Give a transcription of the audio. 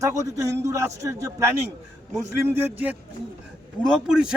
তথাকথিত হিন্দু রাষ্ট্রের যে প্ল্যানিং, মুসলিমদের যে পুরোপুরি।